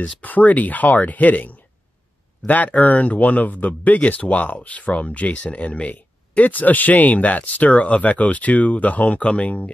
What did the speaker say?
Is pretty hard hitting. That earned one of the biggest wows from Jason and me. It's a shame that Stir of Echoes 2, The Homecoming,